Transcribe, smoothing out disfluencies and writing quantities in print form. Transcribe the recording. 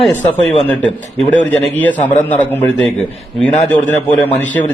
SFI വന്നിട്ട് ഇവിടെ ഒരു ജനകീയ സമരം നടക്കുമ്പോഴത്തേക്ക് വീണ ജോർജിനെ പോലെ.